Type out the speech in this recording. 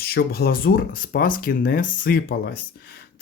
Щоб глазур з паски не сипалась.